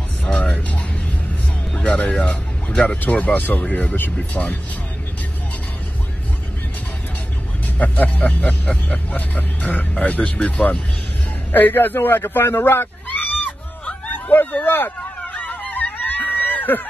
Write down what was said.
All right, we got a tour bus over here. This should be fun. All right, this should be fun. Hey, you guys know where I can find The Rock? Where's The Rock?